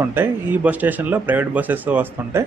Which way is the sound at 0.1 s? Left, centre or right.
Centre.